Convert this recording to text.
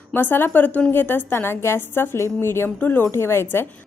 मसाला परतून घेत असताना गॅसचा flame medium to low ठेवायचा आहे.